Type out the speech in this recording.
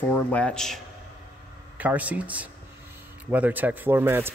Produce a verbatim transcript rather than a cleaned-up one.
Four latch car seats, WeatherTech floor mats.